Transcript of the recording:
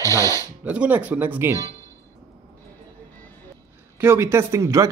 Nice. Let's go next with next game. Okay, we'll be testing